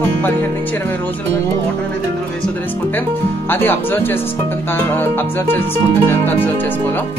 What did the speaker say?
15 నుంచి 20 రోజుల వరకు వాటర్ అనేది ఇందులో వేసి వదిలేసుకుంటే అది అబ్జర్వ్ చేసేసుకుంటుంది, ఎంత అబ్జర్వ్ చేసుకోవాలో.